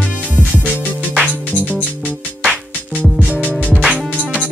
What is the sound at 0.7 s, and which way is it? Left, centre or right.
Music, right.